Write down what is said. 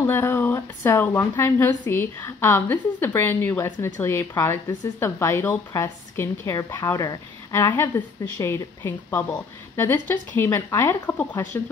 Hello, so long time no see. This is the brand new Westman Atelier product. This is the Vital Pressed Skincare Powder, and I have this in the shade Pink Bubble. Now this just came in. I had a couple questions.